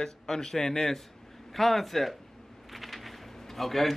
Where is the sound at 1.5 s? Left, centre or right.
Centre.